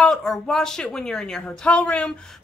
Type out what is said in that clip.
Or wash it when you're in your hotel room.